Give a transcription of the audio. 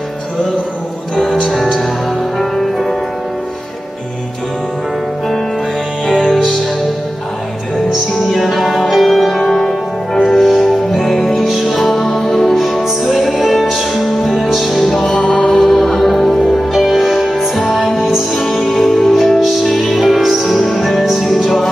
呵护的成长，一定会延伸爱的信仰。每一双最初的翅膀，在一起是新的形状。